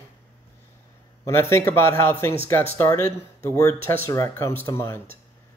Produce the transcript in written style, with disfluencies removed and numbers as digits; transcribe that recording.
When I think about how things got started, the word Tesseract comes to mind.